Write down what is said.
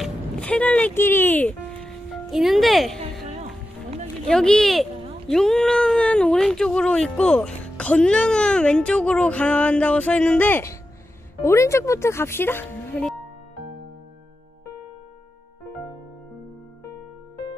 세 갈래 길이 있는데 여기 융릉은 오른쪽으로 있고 건릉은 왼쪽으로 간다고 써 있는데 오른쪽부터 갑시다.